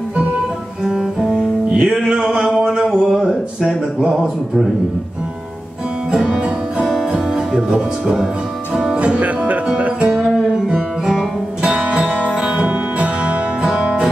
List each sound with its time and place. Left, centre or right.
0.8 s music: centre
2.8 s music: centre
6.2 s music: centre
8.9 s music: right
10.5 s music: centre